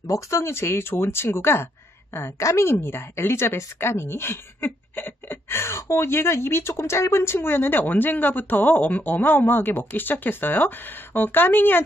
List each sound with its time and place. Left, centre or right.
0.0 s speech: left
0.4 s a woman's voice: left